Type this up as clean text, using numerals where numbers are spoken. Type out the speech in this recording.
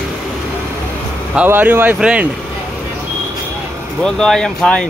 How are you my friend? बोल दो I am fine.